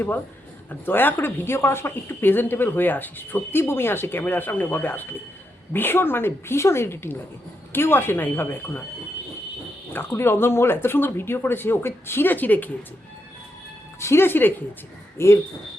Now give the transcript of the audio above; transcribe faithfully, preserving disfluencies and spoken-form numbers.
বল। আর দয়া করে ভিডিও করার সময় একটু প্রেজেন্টেবল হয়ে আসিস। সত্যি বমি আসে ক্যামেরার সামনে ওভাবে আসলে, ভীষণ মানে ভীষণ এডিটিং লাগে। কেউ আসে না এইভাবে এখন আর। কাকুলির অন্দরমহল এত সুন্দর ভিডিও করেছে, ওকে ছিঁড়ে ছিঁড়ে খেয়েছে, ছিঁড়ে ছিঁড়ে খেয়েছে। এর।